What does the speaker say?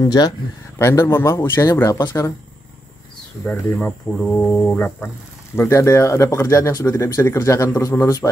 Senja. Pak Ender, mohon maaf, usianya berapa sekarang? Sudah 58. Berarti ada pekerjaan yang sudah tidak bisa dikerjakan terus-menerus, Pak.